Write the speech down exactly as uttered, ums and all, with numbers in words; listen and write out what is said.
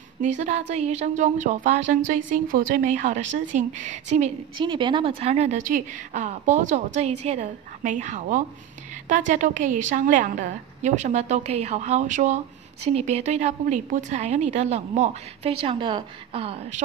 你是他这一生中所发生最幸福、最美好的事情，请你，请你别那么残忍的去啊剥走这一切的美好哦。大家都可以商量的，有什么都可以好好说，请你别对他不理不睬，有你的冷漠，非常的啊。